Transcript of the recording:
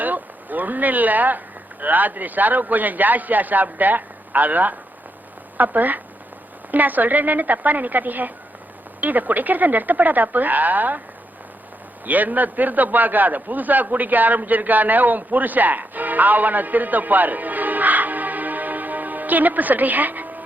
ஒண்ணு இல்ல, ராத்திரி சரவு கொஞ்சம் ஜாஸ்தியா சாப்பிட்டேன், அதான். அப்ப நான் சொல்றேன்னு தப்பா நினைக்காதீங்க. இத குடிக்கிறத நிறுத்தப்படாத அப்பு. ஆ? என்ன திருத்த பார்க்காத, புதுசா குடிக்க ஆரம்பிச்சிருக்கானே உன் புருஷன், அவனை திருத்த பாரு. என்னப்பு சொல்றீங்க?